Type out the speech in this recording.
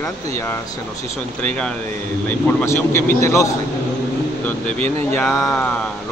Ya se nos hizo entrega de la información que emite el OSFE, donde vienen ya